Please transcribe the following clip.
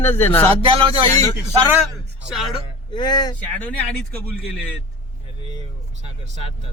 देणार. सात द्यायला होते भाई. अरे शॅडो. ए. शॅडोने अडीच कबूल केलेत. अरे सागर, 7 तास.